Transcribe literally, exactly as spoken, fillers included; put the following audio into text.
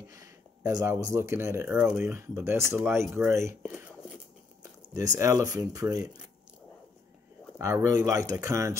as I was looking at it earlier, but that's the light gray. This elephant print. I really like the contrast.